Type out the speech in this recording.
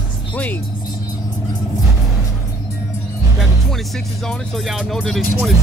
Clean. Got the 26s on it, so y'all know that it's 26.